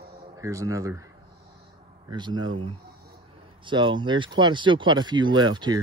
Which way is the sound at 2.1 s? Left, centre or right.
Centre.